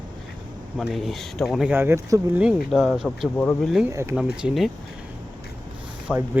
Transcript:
মানে এটা অনেক আগের তো বিল্ডিং, এটা সবচেয়ে বড় বিল্ডিং, এক নামে চিনে। 5।